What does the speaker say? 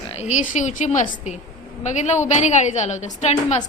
ही शिवची मस्ती बघितलं, उभ्याने गाडी चालवते, स्टंट मस्त.